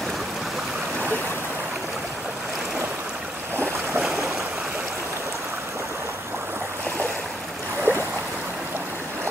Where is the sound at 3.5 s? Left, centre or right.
Right.